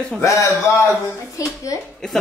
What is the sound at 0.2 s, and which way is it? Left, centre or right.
Speech, left.